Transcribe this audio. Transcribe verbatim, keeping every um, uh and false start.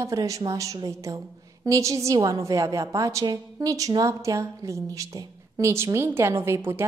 Vrăjmașului tău. Nici ziua nu vei avea pace, nici noaptea liniște. Nici mintea nu vei putea.